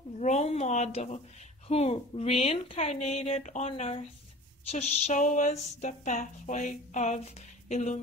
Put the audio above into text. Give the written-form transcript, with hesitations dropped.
Role model who reincarnated on earth to show us the pathway of illumination.